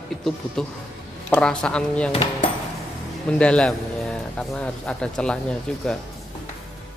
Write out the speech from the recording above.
Itu butuh perasaan yang mendalam ya, karena harus ada celahnya juga.